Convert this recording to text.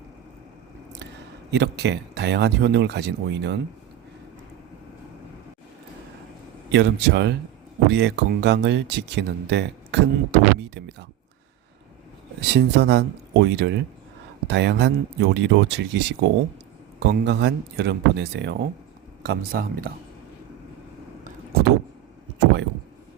이렇게 다양한 효능을 가진 오이는 여름철 우리의 건강을 지키는데 큰 도움이 됩니다. 신선한 오이를 다양한 요리로 즐기시고 건강한 여름 보내세요. 감사합니다. 구독, 좋아요.